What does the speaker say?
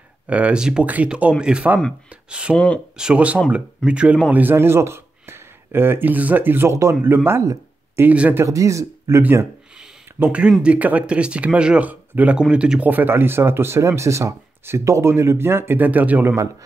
Hypocrites, hommes et femmes, se ressemblent mutuellement les uns les autres. Ils ordonnent le mal et ils interdisent le bien. Donc l'une des caractéristiques majeures de la communauté du prophète alayhi salatu wassalam, c'est ça, c'est d'ordonner le bien et d'interdire le mal.